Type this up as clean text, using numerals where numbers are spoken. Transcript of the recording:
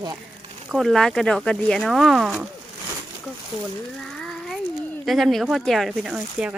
คนหลายกระดอกกระเดียเนาะ ก็คนหลาย แต่ซำนี้ก็พอแจ่วแล้วพี่น้องเอ้ย แจ่วก